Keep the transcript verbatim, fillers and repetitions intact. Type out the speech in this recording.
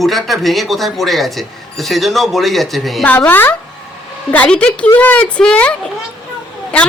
স্কুটারটা ভেঙে কোথায় পড়ে গেছে, তো সেই জন্য ও বলেই যাচ্ছে ভেঙে। বাবা, গাড়িটা কি হয়েছে?